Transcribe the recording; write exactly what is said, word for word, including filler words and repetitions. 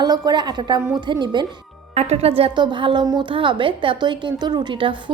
ভালো করে আটাটা মুথে নেবেন। আটাটা যত ভালো মুথা হবে ততই কিন্তু রুটিটা।